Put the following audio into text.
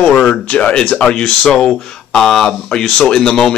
Or are you so in the moment?